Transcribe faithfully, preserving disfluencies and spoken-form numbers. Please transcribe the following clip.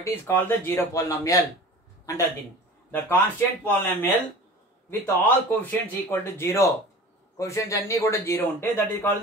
Is called the zero polynomial అంటారు దీన్ని. The constant polynomial with all coefficients equal to zero, coefficients అన్నీ కూడా zero ఉంటే that is called.